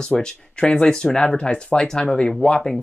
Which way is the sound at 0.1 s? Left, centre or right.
Centre.